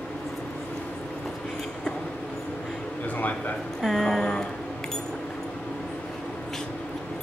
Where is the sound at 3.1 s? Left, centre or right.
Left.